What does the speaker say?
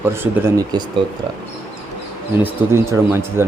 పరిశుద్ధుడ, నీకే స్తోత్ర. నేను స్తుతించడం మంచిదని.